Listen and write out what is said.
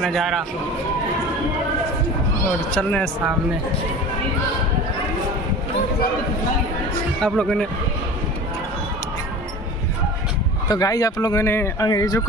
नज़ारा। और चल रहे हैं सामने। आप लोगों ने तो गाइस आप लोगों ने अंग्रेज़ों को।